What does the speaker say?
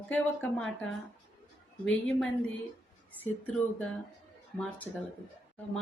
ఒకే ఒక్క మాట 1000 మంది శత్రువుగా మార్చగలదు.